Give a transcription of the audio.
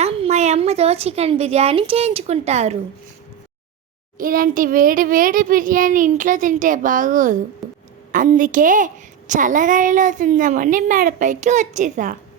మా అమ్మతో చికెన్ బిర్యానీ చేయించుకుంటారు. ఇలాంటి వేడి వేడి బిర్యానీ ఇంట్లో తింటే బాగోదు, అందుకే చల్లగాలిలో తిందామని మేడపైకి వచ్చేసా.